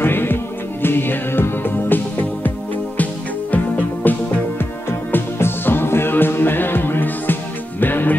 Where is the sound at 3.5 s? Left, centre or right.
Left.